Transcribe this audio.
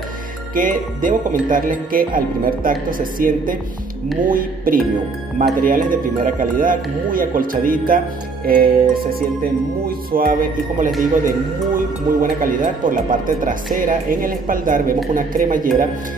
Que debo comentarles que al primer tacto se siente muy premium, materiales de primera calidad, muy acolchadita, se siente muy suave y, como les digo, de muy muy buena calidad. Por la parte trasera, en el espaldar, vemos una cremallera.